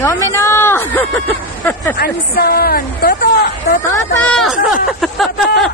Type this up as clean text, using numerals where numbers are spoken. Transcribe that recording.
Domino! Anson! Toto! Toto! Toto! Toto!